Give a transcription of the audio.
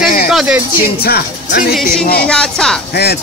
这是挂着先炒，亲自遐炒。嘿。